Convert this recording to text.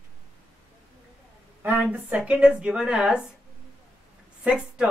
And the second is given as sixth term.